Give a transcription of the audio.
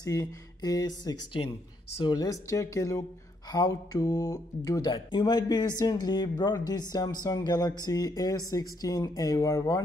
A16. So let's take a look how to do that. You might be recently brought this Samsung Galaxy A16 AUR1.